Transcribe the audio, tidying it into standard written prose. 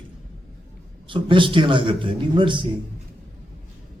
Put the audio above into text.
So best ಏನಾಗುತ್ತೆ, ನೀವು ನಡೆಸಿ.